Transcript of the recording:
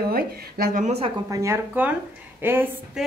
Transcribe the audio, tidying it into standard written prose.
Hoy las vamos a acompañar con este.